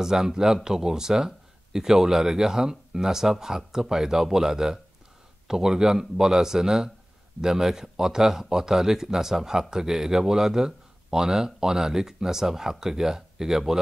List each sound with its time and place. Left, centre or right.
0.0 s a man's voice: centre